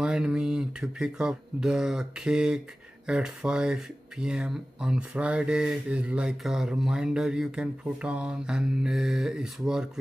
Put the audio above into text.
Remind me to pick up the cake at 5 p.m. on Friday. Is like a reminder you can put on, and it's work.